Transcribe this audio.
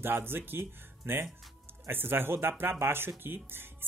Dados aqui, né? Aí você vai rodar para baixo aqui.